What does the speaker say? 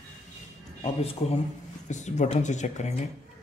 अब इसको हम इस बटन से चेक करेंगे।